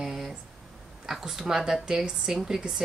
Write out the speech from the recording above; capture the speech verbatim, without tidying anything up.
Acostumada a ter sempre que ser.